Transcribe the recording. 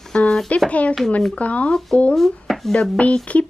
Tiếp theo thì mình có cuốn The Beekeeper.